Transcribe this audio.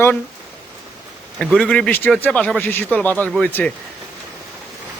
গুড়ি গুড়ি বৃষ্টি হচ্ছে, পাশাপাশি শীতল বাতাস বইছে।